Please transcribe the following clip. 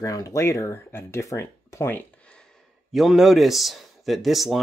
Ground later at a different point, you'll notice that this line